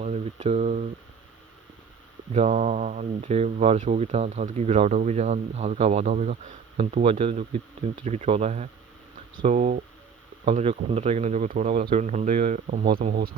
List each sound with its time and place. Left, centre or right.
0.0 s speech: right
2.3 s speech: right